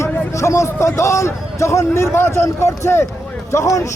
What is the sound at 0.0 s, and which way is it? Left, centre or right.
A man's voice, left.